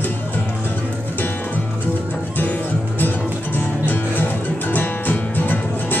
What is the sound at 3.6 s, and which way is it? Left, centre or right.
Music, left.